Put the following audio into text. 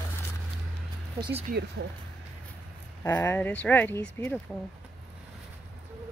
Because he's beautiful. That is right, he's beautiful.